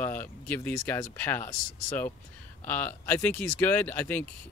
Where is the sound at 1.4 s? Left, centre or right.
Left.